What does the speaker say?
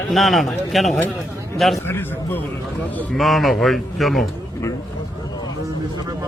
না না না, কেন ভাই? যার না না ভাই, কেন?